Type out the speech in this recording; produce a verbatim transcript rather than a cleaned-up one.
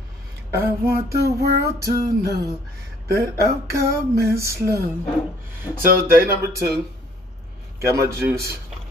I want the world to know that I'm coming slow. So day number two, got my juice.